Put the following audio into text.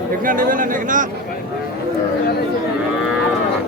নেবে না।